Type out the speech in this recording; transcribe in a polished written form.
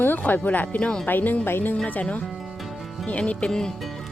มือข่อยพุ้นละพี่น้อง ใบหนึ่งใบหนึ่งเนาะจ้ะเนาะ นี่อันนี้เป็น